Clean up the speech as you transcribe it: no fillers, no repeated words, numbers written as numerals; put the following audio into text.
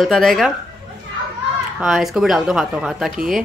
चलता रहेगा। हाँ इसको भी डाल दो हाथों हाथ ताकि ये।